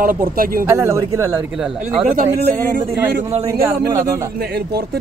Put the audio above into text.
പുറത്താക്കി. അല്ല, ഒരിക്കലും അല്ല, ഒരിക്കലും അല്ല. നിങ്ങൾ തമ്മിലുള്ള ഈ ഒരു പുറത്ത്.